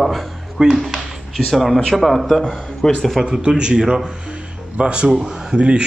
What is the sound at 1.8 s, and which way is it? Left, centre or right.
A man's voice, centre.